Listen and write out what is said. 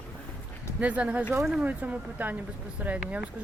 Не заангажованими у цьому питанні безпосередньо. Я вам скажу.